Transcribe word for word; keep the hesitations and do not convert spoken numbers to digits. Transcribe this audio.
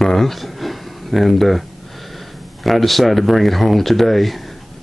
Month, and uh, I decided to bring it home today.